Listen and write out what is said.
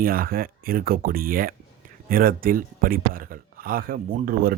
இருக்கக்கூடிய நிறத்தில் படிப்பார்கள். ஆக 3 வருட.